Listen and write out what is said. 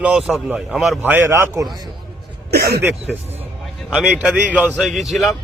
নওশাদ নয়, আমার ভাইয়েরা করছে, আমি দেখতে এসেছি। আমি এটা দিয়েই জলসায় গিয়েছিলাম।